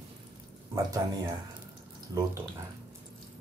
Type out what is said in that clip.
Mata niya, luto na.